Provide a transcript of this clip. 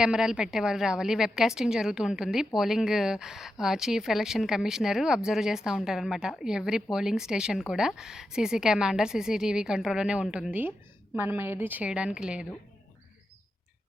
కెమెరాలు పెట్టే వాళ్ళు రావాలి. వెబ్కాస్టింగ్ జరుగుతూ ఉంటుంది. Polling chief election commissioner observe చేస్తూ ఉంటారనమాట. Every polling station కూడా CC cam under CCTV కంట్రోల్లోనే ఉంటుంది. మనం ఏది చేయడానికి లేదు.